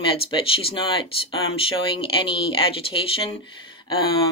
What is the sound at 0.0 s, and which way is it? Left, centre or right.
Speech, left.